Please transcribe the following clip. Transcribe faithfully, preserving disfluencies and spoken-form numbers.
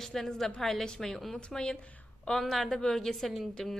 Arkadaşlarınızla paylaşmayı unutmayın. Onlar da bölgesel indirimler.